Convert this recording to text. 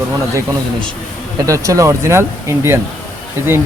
করবো না যে কোনো জিনিস। এটা হচ্ছে অরিজিনাল ইন্ডিয়ান। এই যে।